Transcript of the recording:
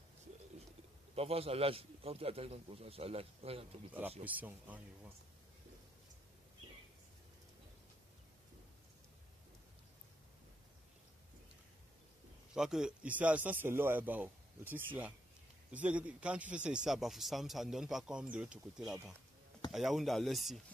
Parfois, ça lâche. Quand tu attaches comme ça, ça lâche. Quand il y a trop de La pression. Pression, ah, je vois. Je crois que ici, ça c'est l'eau à Bao. Le truc là. Je sais que quand tu fais ça ici à Bafoussam, ça ne donne pas comme de l'autre côté là-bas. À Yaoundé, à l'est.